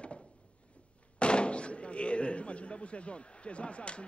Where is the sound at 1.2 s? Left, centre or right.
Left.